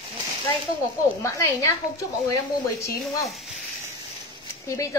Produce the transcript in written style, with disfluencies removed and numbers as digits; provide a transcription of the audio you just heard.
Đây không có cổ của mã này nhá. Hôm trước mọi người đang mua 19 đúng không? Thì bây giờ.